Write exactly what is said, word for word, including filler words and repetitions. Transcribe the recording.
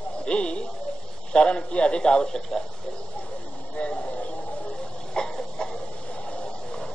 भी शरण की अधिक आवश्यकता है।